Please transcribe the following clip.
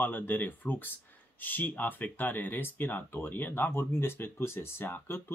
De reflux și afectare respiratorie, da? Vorbim despre tuse seacă,